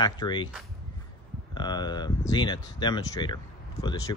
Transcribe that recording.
Factory Zenit demonstrator for the Super.